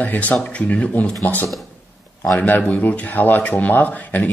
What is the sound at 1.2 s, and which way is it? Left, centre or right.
Speech, left.